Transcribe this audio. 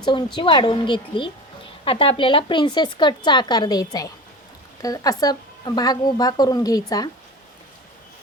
उंची वाढवून घेतली. आता आपल्याला प्रिन्सेस कटचा आकार द्यायचा आहे, तर असा भाग उभा करून घ्यायचा.